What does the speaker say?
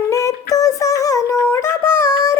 ಕಣ್ಣೆತ್ತು ಸಹ ನೋಡಬಾರದು.